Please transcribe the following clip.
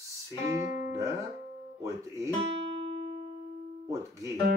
C där och ett E och ett G.